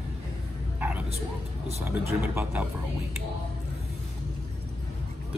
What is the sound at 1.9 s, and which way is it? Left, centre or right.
Speech, centre.